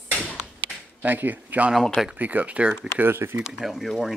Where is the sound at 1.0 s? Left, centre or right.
Right.